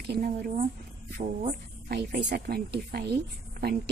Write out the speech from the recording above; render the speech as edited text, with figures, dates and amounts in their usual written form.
என்ன வரும்? 4 5 5 are 25, 20.